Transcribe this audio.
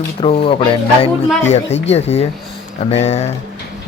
મિત્રો, આપણે નાઈન તૈયાર થઈ ગયા છીએ અને.